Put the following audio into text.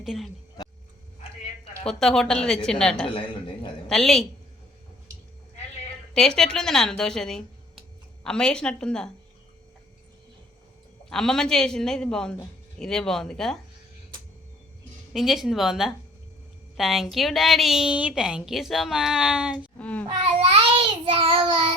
తినండి. కొత్త హోటల్లో తెచ్చిండట. లైన్లు ఉండే, ఏం కాదు. తల్లి, టేస్ట్ ఎట్లుంది నాన్న దోశది? అమ్మ చేసినట్టుందా? అమ్మ మంచిగా చేసిందా? ఇది బాగుందా? ఇదే బాగుంది కదా. నేను చేసింది బాగుందా? Thank you, daddy, thank you so much.